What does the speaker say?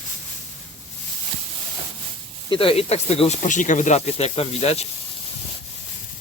I tak z tego paśnika wydrapię, to jak tam widać.